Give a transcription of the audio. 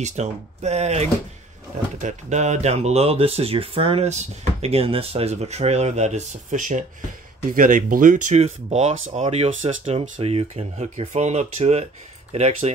Keystone bag. Da, da, da, da, da. Down below, this is your furnace. Again, this size of a trailer, that is sufficient. You've got a Bluetooth Bose audio system, so you can hook your phone up to it. It actually